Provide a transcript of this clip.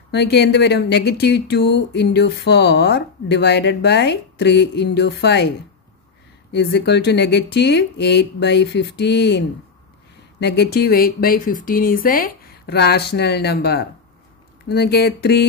നോക്കിയാൽ എന്ത് വരും? Negative 2 into 4 divided by 3 into 5 is equal to negative 8 by 15. Negative 8 by 15 is a rational number. നോക്കിയേ, 3.